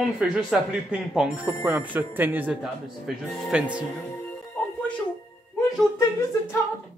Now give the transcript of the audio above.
On fait juste appeler ping-pong. Je sais pas pourquoi ils ont appelé ça tennis de table. Ça fait juste fancy, là. Oh, moi je joue au tennis de table.